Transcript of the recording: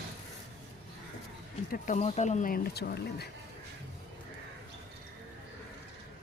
ఇంకా టమోటాలు ఉన్నాయండి, చూడలేదు.